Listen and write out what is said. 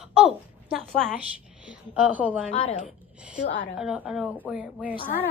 Oh, not Flash. Oh, hold on. Auto. Do auto. I don't, where is that?